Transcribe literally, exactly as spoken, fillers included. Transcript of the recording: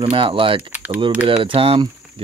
Them out like a little bit at a time.